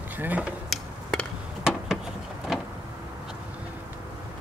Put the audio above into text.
Okay.